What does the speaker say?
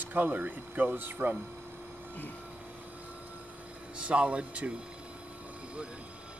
Color, it goes from solid to